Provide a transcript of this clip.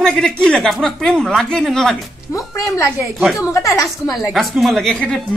আপোনাক এতিয়া কি লাগে? আপোনাক প্ৰেম লাগে নে নালাগে? মোক প্ৰেম লাগে, কিন্তু মোক এটা ৰাজকুমাৰ লাগে। ৰাজকুমাৰ লাগে। এখেতে।